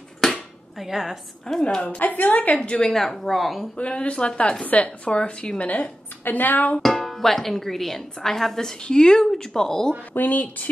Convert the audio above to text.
I guess. I don't know. I feel like I'm doing that wrong. We're gonna just let that sit for a few minutes. And now, wet ingredients. I have this huge bowl. We need